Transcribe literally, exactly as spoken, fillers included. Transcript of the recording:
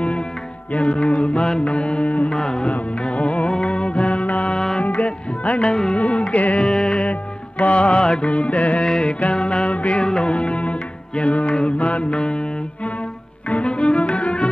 என் மனம் மனமோகனாங்க அணங்க பாடுத கனவிலும் என் மனம்.